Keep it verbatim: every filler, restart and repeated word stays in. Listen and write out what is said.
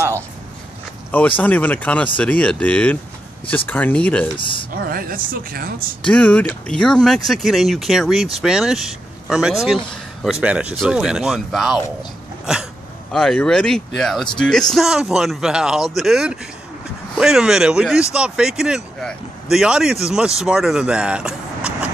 Oh, it's not even a carniceria, dude. It's just carnitas. All right, that still counts. Dude, you're Mexican and you can't read Spanish? Or Mexican? Well, or Spanish. It's, really it's only Spanish. One vowel. All right, you ready? Yeah, let's do this. It's not one vowel, dude. Wait a minute. Would Yeah. you stop faking it? All right. The audience is much smarter than that.